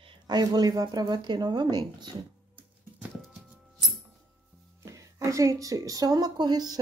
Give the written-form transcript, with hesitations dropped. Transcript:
Aí, eu vou levar pra bater novamente. Aí, gente, só uma correção.